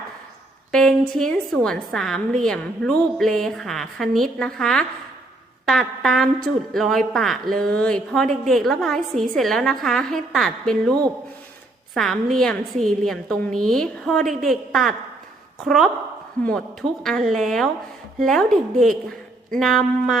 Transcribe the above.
เป็นชิ้นส่วนสามเหลี่ยมรูปเลขาคณิตนะคะ ตัดตามจุดรอยปะเลย พอเด็กๆระบายสีเสร็จแล้วนะคะ ให้ตัดเป็นรูป สามเหลี่ยมสี่เหลี่ยมตรงนี้ พอเด็กๆตัด ครบหมดทุกอันแล้ว แล้วเด็กๆนำมา